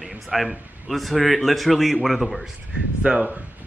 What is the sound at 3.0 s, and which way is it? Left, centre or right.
Speech, right.